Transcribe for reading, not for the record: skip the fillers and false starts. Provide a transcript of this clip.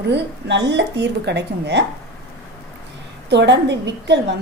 ஒரு நல்ல தீர்வு கிடைக்குங்க. தொடர்ந்து விக்கல்.